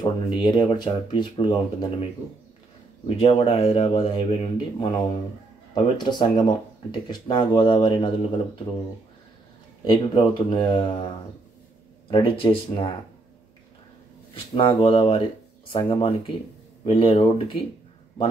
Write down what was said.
చూడండి, ఏరియా కూడా చాలా పీస్ఫుల్గా ఉంటుందండి మీకు. విజయవాడ హైదరాబాద్ హైవే నుండి మనం పవిత్ర సంగమం అంటే కృష్ణా గోదావరి నదులు కలుపుతూ ఏపీ ప్రభుత్వం రెడీ చేసిన కృష్ణా గోదావరి సంగమానికి వెళ్ళే రోడ్డుకి.